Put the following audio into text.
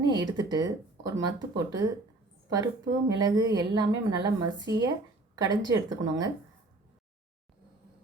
எடுத்துட்டு ஒரு மத்து போட்டு பருப்பு மிளகு எல்லாமே நல்லா மசிய கடைஞ்சி எடுத்துக்கணுங்க.